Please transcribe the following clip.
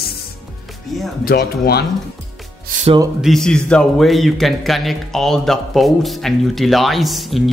6.1. So this is the way you can connect all the ports and utilize in